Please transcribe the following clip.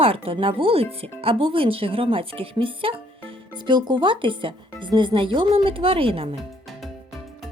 Варто на вулиці або в інших громадських місцях спілкуватися з незнайомими тваринами.